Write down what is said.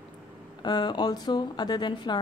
Also, other than flour.